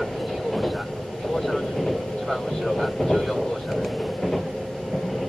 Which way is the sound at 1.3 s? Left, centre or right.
Centre.